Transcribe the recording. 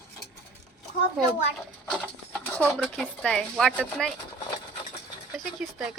खोबरं खिसताय, वाटत नाही. कसे खिसताय?